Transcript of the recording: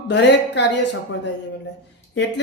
દરેક કાર્ય સફળ થાય છે. એટલે.